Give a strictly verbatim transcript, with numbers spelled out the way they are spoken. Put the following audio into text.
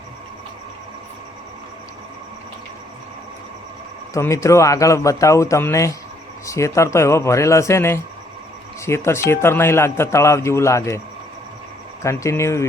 તો મિત્રો, આગળ બતાવું તમને. ખેતર તો એવો ભરેલા છે ને, ખેતર ખેતર નહીં લાગતા, તળાવ જેવું લાગે. કન્ટિન્યુ.